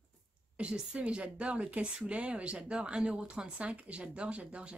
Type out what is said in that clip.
Je sais, mais j'adore le cassoulet, j'adore 1,35 €, j'adore, j'adore, j'adore.